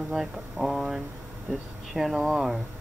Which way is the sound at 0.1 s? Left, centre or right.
Centre.